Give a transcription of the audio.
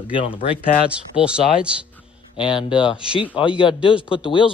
Good on the brake pads, both sides. And shoot, all you got to do is put the wheels